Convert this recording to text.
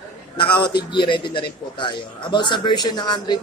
Naka-OTG ready na rin po tayo. About sa version ng Android.